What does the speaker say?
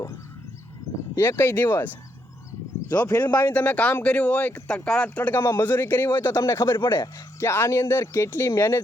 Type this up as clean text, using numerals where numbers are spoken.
એકય દિવસ જો ફિલ્મમાં આવીને તમે કામ કર્યું હોય, કાળા તડકામાં મજૂરી કરી હોય, તો તમને ખબર પડે કે આની અંદર કેટલી મહેનત.